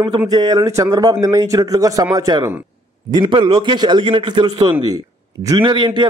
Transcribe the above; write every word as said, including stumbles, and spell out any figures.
పరిమితం చేయాలని చంద్రబాబు నిర్ణయించినట్లుగా సమాచారం. దీనిపై లోకేష్ అలిగినట్లు తెలుస్తోంది. జూనియర్ ఎన్టీఆర్.